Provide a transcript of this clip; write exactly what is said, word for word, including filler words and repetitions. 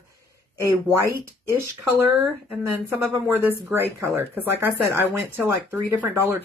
a white-ish color, and then some of them were this gray color. Because like I said, I went to like three different Dollar